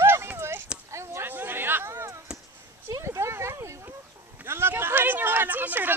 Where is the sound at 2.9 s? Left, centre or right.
Right.